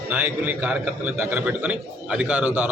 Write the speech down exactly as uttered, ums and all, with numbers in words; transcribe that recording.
నాయకుల్ని, కార్యకర్తల్ని దగ్గర పెట్టుకుని అధికారులతో.